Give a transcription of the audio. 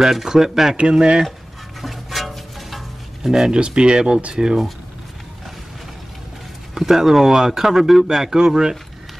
Red clip back in there, and then just be able to put that little cover boot back over it.